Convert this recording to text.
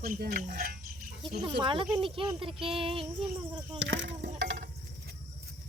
கொஞ்சம். இந்த மழை தண்ணிக்கே வந்திருக்கே, எங்கேருந்து வந்திருக்கோம்.